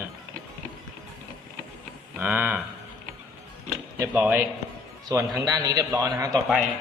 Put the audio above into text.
เรียบร้อย ส่วนทางด้านนี้เรียบร้อยนะฮะต่อไป